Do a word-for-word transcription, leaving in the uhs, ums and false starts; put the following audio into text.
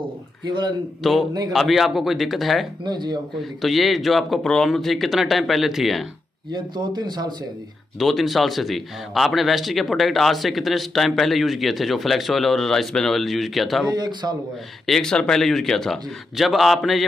ये वाला तो नहीं अभी आपको कोई दिक्कत है? नहीं जी, अब कोई दिक्कत। तो ये जो आपको प्रॉब्लम थी कितना टाइम पहले थी है? ये दो तीन साल से है जी। दो तीन साल से थी। हाँ। आपने वेस्टीज के प्रोडक्ट आज से कितने टाइम पहले यूज किए थे, जो फ्लेक्स ऑयल और rice bran oil use किया था? वो एक साल हुआ है। एक साल पहले यूज किया था। जब आपने ये।